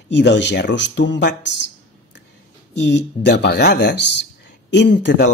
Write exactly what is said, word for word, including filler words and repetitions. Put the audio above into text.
i dels gerros tombats. I, de vegades, entre.